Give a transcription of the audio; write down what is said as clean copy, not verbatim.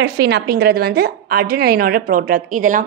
அப்படிங்கிறது வந்து அட்ரினலினோட ப்ரோட்ரக். இதெல்லாம்.